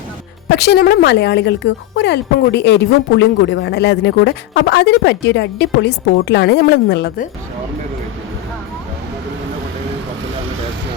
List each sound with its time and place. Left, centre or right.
0.4 s speech: left